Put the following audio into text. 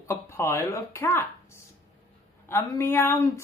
A pile of cats. A meow.